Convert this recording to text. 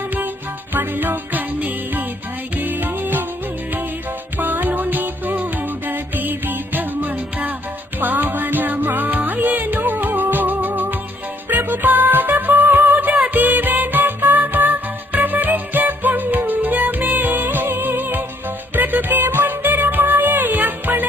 పరలోక నిధయే పాలుని తోడ జీవితమంతా పావనమాయెను. ప్రభుపాద పూజ దీవెన కాగా ప్రసరించే పుణ్యమే, బ్రతుకే మందిరమాయే అర్పణ.